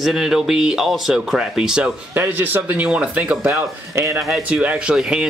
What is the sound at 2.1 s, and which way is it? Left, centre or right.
Speech, right.